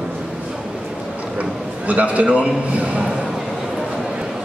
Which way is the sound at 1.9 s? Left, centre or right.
Right.